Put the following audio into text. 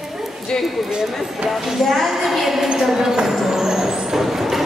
Dziękujemy. Brawo. Idealny miernik dobrobytu.